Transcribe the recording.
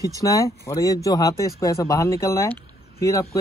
खींचना है और ये जो हाथ है इसको ऐसा बाहर निकलना है। फिर आपको।